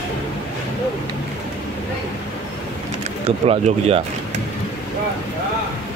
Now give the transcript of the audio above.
Geplak Jogja.